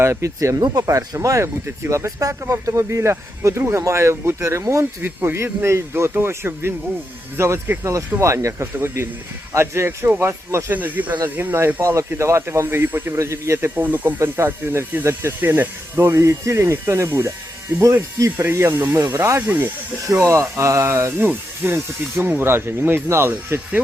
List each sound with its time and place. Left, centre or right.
0.0 s speech: right
0.6 s speech: right
1.6 s speech: right
5.0 s speech: right
8.6 s speech: right
10.8 s speech: right
13.1 s speech: right
13.7 s speech: right
18.3 s speech: right
19.4 s speech: right
20.1 s speech: right